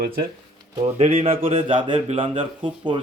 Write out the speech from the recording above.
হয়েছে। তো দেরি না করে যাদের বিলাঞ্জার খুব